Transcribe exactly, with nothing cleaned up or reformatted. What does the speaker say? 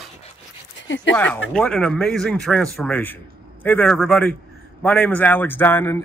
Wow, what an amazing transformation. Hey there, everybody. My name is Alex Dinan,